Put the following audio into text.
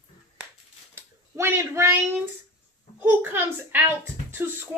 When it rains, who comes out to squash?